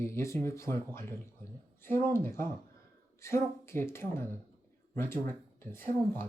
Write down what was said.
예수님의 부활과 관련이 있거든요. 새로운 내가 새롭게 태어나는 resurrect, 새로운 body.